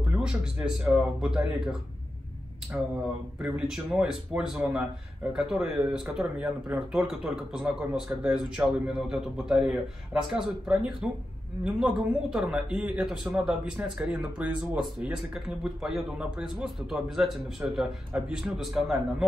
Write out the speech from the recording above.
Плюшек здесь в батарейках привлечено, использовано, с которыми я, например, только-только познакомился, когда изучал именно вот эту батарею. Рассказывать про них, ну, немного муторно, и это все надо объяснять скорее на производстве. Если как-нибудь поеду на производство, то обязательно все это объясню досконально. Но